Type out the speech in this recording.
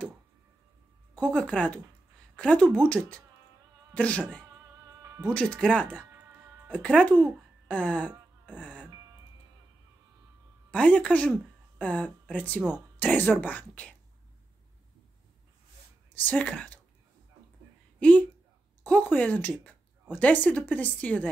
Koga kradu? Kradu budžet države, budžet grada. Kradu, pa ajde da kažem, recimo, trezor banke. Sve kradu. I koliko je jedan džip? Od 10 do 50.000.